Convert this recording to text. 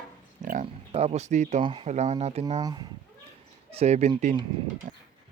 Yan. Tapos dito, kailangan natin ng 17.